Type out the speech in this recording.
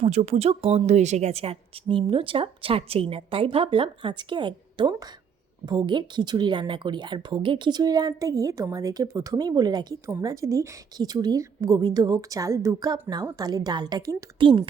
পুজো পুজো গন্ধ এসে গেছে আর নিম্নচাপ ছাড়ছেই না। তাই ভাবলাম আজকে একদম ভোগের খিচুড়ি রান্না করি। আর ভোগের খিচুড়ি রাঁধতে গিয়ে তোমাদেরকে প্রথমেই বলে রাখি, তোমরা যদি খিচুড়ির গোবিন্দভোগ চাল 2 কাপ নাও তাহলে ডালটা কিন্তু 3।